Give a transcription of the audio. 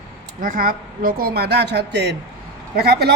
นะครับ โลโก้มาด้าชัดเจน นะครับเป็นล้อ